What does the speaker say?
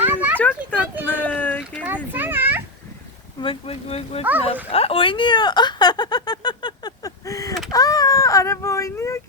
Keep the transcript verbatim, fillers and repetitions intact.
Çok tatlı. Kedicik. Bak bak bak bak. Ne yap- Aa, oynuyor. Aa, araba oynuyor.